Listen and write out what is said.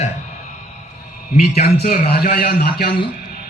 मी त्यांचं राजा या नात्यानं.